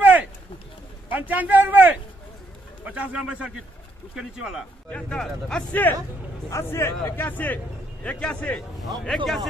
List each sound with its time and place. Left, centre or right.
0.0 s a sound: right
1.1 s a man's voice: right
4.8 s speech: centre
5.7 s speech: left
6.5 s speech: left
7.2 s speech: left; by 9.5 s centre